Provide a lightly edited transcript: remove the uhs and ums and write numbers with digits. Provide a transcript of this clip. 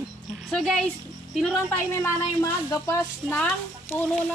So guys, tinuruan tayo ni nanay maggapas ng puno.